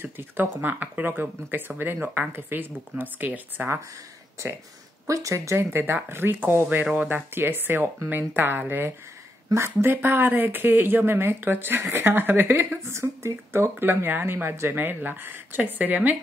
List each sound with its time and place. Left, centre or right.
0.0 s speech: right
5.0 s speech: right
12.8 s speech: right